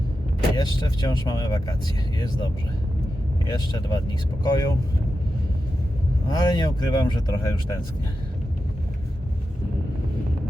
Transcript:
Jeszcze wciąż mamy wakacje, jest dobrze. Jeszcze 2 dni spokoju, ale nie ukrywam, że trochę już tęsknię.